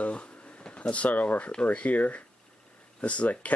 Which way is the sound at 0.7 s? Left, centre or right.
Left.